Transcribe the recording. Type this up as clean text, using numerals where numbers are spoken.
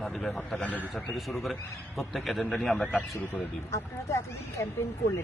হাদি ভাই হত্যাকাণ্ডের বিচার থেকে শুরু করে প্রত্যেক এজেন্ডা নিয়ে আমরা কাজ শুরু করে দিব। আপনারা তো এতদিন ক্যাম্পেইন করলেন।